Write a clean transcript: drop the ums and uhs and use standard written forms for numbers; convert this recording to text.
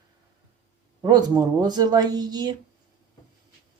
Розморозила її.